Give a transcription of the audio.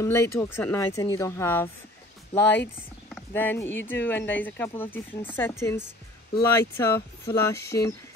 Late talks at night and you don't have lights, then you do, and there's a couple of different settings, lighter, flashing.